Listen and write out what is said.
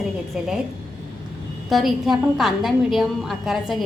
घेतलेले आहेत. तर इथे आपण कांदा मीडियम आकाराचा.